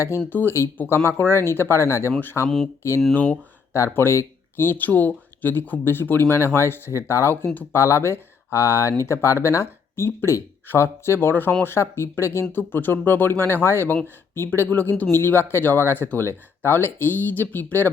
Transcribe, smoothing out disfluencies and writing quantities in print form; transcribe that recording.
কিন্তু এই পোকামাকড়রা নিতে পারে না, যেমন শামুক, কেন্ন, তারপরে কেঁচো যদি খুব বেশি পরিমাণে হয় তারাও কিন্তু পালাবে আর নিতে পারবে না। পিঁপড়ে সবচেয়ে বড় সমস্যা, পিঁপড়ে কিন্তু প্রচণ্ড পরিমাণে হয় এবং পিঁপড়েগুলো কিন্তু মিলিবাগকে জবা গাছে তোলে। তাহলে এই যে পিঁপড়ের।